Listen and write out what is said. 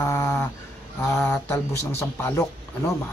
talbos ng sampalok, ano.